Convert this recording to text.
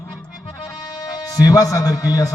सेवा सादर केली. असा.